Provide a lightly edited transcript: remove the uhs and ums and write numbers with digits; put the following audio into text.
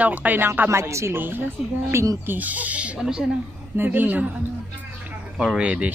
Kayo ng kamatsili. Pinkish. Ano siya na? Nadine, oh. Already.